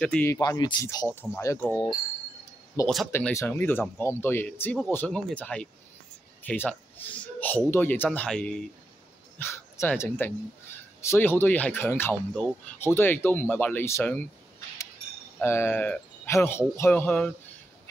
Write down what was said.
一啲關於哲學同埋一個邏輯定理上，呢度就唔講咁多嘢。只不過我想講嘅就係，其實好多嘢真係真係整定，所以好多嘢係強求唔到，好多嘢都唔係話你想向好向。